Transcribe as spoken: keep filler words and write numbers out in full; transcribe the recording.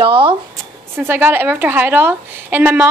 Doll, since I got an Ever After High doll, and my mom.